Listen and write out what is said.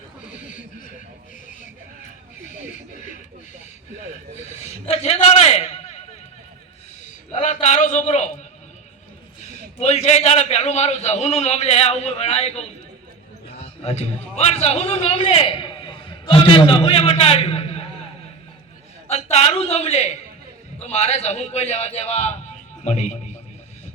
જે દાડે લાલા તારો છોકરો બોલ છે, એ દાડે પેલું મારું જહુનું નામ લે, આવું હું ભણાએ કહું છું. પણ જહુનું નામ લે તો મેં જહુએ મટાડ્યું અને તારું નામ લે તો મારે જહુ કોઈ લેવા દેવા મળી.